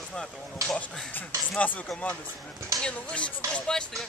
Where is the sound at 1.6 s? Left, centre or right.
Left.